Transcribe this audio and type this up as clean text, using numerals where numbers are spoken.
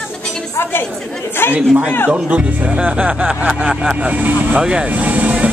Okay. Hey, Mike, don't do the second. Okay.